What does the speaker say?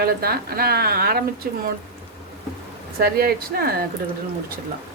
வேலை தான். ஆனால் ஆரம்பித்து சரியாயிடுச்சுன்னா கிட்ட கிட்டன்னு முடிச்சிடலாம்.